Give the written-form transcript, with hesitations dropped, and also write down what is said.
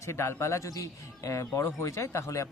ডালপালা যদি বড় হয়ে যায় তাহলে।